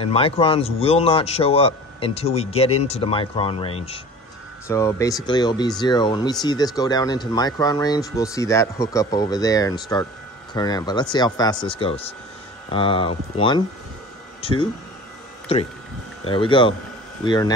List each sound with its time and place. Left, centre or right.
0.0 s a man's voice: centre